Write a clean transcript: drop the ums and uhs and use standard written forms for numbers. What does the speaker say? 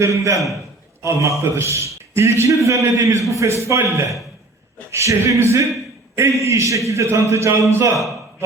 Üzerinden almaktadır. İlkini düzenlediğimiz bu festivalle şehrimizi en iyi şekilde tanıtacağımıza.